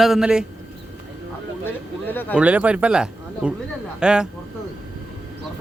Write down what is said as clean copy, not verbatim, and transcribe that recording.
തിന്നല്? ഉള്ളിലെ പരിപ്പല്ലേ? ഏ.